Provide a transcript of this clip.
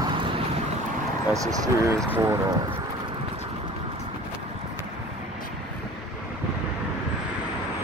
That's a serious going on.